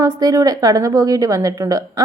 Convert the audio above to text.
അവസ്ഥയിലൂടെ കടന്നു പോകേണ്ടി വന്നിട്ടുണ്ട്.